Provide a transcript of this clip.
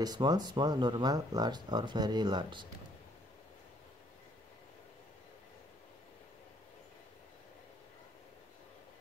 Small, small, normal, large, or very large.